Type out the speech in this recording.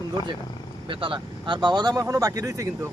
সুন্দর জায়গা বেতালা। আর বাবাধাম এখনো বাকি রয়েছে কিন্তু।